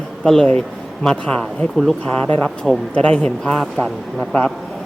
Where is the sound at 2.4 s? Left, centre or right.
Centre.